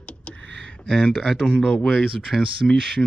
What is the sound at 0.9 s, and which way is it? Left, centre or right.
Speech, centre.